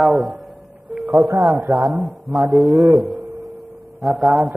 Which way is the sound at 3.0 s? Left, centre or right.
Right.